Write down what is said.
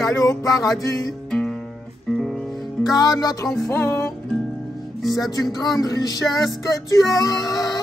D'aller au paradis. Car notre enfant, c'est une grande richesse que Dieu.